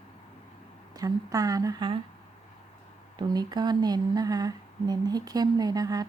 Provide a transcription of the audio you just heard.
ชั้นตานะคะ ตรงนี้ก็เน้นนะคะ เน้นให้เข้มเลยนะคะ